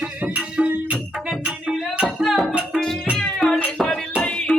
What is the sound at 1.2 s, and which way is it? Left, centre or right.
Music, centre.